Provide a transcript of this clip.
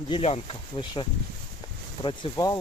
Ділянка лише працювала.